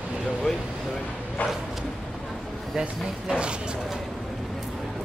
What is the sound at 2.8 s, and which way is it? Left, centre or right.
Speech, centre.